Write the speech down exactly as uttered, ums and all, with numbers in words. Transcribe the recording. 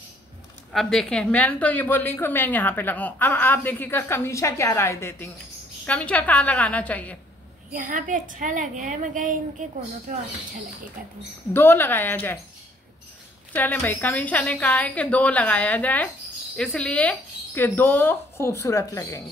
अब देखें, मैंने तो ये बोली कि मैं यहाँ पे लगाऊं। अब आप देखिएगा कमीशा क्या राय देती हैं। कमीशा कहाँ लगाना चाहिए? यहाँ पे अच्छा लगे है, मगर इनके कोनों पे और अच्छा लगेगा। दो दो लगाया जाए। चलें भाई, कमीशा ने कहा है कि दो लगाया जाए, इसलिए कि दो खूबसूरत लगेंगे।